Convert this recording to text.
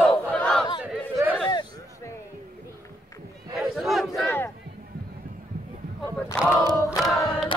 Hoge land, er is rust. Er is groente. Op het hoge.